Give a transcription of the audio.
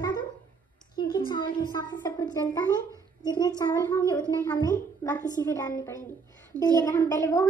बता दूँ, क्योंकि चावल के हिसाब से सब कुछ डलता है, जितने चावल होंगे उतने हमें बाकी चीज़ें डालनी पड़ेंगी, क्योंकि अगर हम पहले वो।